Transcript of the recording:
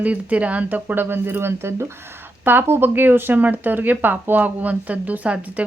ಇರ್ತೀರಾ ಅಂತ ಕೂಡ ಬಂದಿರುವಂಥದ್ದು. ಪಾಪು ಬಗ್ಗೆ ಯೋಚನೆ ಮಾಡ್ತವ್ರಿಗೆ ಪಾಪು ಆಗುವಂಥದ್ದು ಸಾಧ್ಯತೆ.